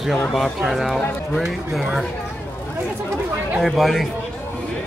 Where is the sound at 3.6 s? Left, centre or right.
Centre.